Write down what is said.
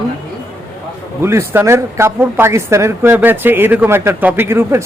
গুলিস্তানের কাপড় পাকিস্তানের কয়ে বেচে, এরকম একটা টপিকের উপরে।